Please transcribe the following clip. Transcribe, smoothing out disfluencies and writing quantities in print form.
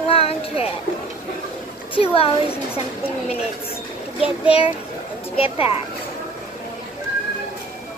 Long trip. 2 hours and something minutes to get there and to get back.